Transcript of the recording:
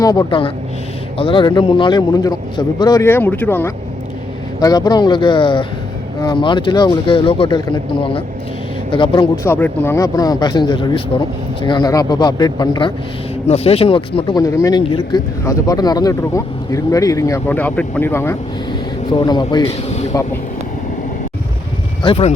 போட்டாங்க. அதெல்லாம் 2-3 நாளே முடிஞ்சிடும். ஸோ பிப்ரவரியே முடிச்சிடுவாங்க. அதுக்கப்புறம் உங்களுக்கு மார்ச்சில் உங்களுக்கு loco trail connect பண்ணுவாங்க. அதுக்கப்புறம் குட்ஸ் ஆப்ரேட் பண்ணுவாங்க. அப்புறம் பேசஞ்சர் சர்வீஸ் வரும். சரிங்களா? நேரம் அப்பப்போ அப்டேட் பண்ணுறேன். இன்னும் ஸ்டேஷன் ஒர்க்ஸ் மட்டும் கொஞ்சம் ரிமைனிங் இருக்குது. அது பாட்டு நடந்துகிட்டு இருக்கும். இதுக்கு முன்னாடி இருங்க கொண்டு ஆப்ரேட் பண்ணிடுவாங்க. ஸோ நம்ம போய் பார்ப்போம். Hi friends.